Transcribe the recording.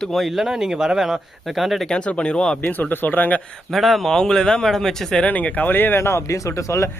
ஒத்துக்குவோம், இல்லைனா நீங்கள் வர வேணாம், இந்த கான்ட்ராக்டை கேன்சல் பண்ணிடுவோம் அப்படின்னு சொல்லிட்டு சொல்கிறாங்க. மேடம் அவங்களே தான் மேடம் வச்சு செய்கிறேன், நீங்கள் கவலையே வேணாம் அப்படின்னு சொல்லிட்டு சொல்ல.